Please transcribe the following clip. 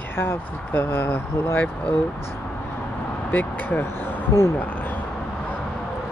Have the Live Oak Big Kahuna.